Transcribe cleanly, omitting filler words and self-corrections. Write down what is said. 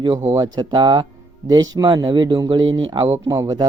હોવા છતાં દેશમાં નવી ડુંગળીની આવકમાં વધારો.